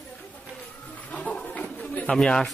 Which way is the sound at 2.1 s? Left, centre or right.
Centre.